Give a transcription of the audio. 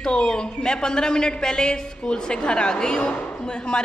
तो मैं 15 मिनट पहले स्कूल से घर आ गई हूँ। हमारे।